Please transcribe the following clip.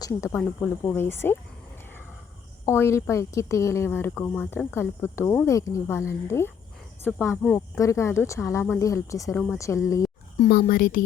చింతపండు పులుపు వేసి ఆయిల్ పైకి తేలే వరకు మాత్రం కలుపుతూ వేగనివ్వాలండి. సో పాపం ఒక్కరు కాదు, చాలామంది హెల్ప్ చేశారు. మా చెల్లి, మా మరిది.